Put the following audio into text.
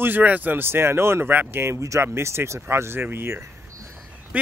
Uzi Vert has to understand, I know in the rap game, we drop mixtapes and projects every year. But